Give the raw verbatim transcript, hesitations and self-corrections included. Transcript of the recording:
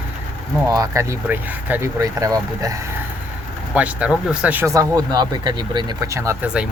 Ну, а каліброй, каліброй треба буде. Бачите, роблю все, що завгодно, аби каліброй не починати займатися.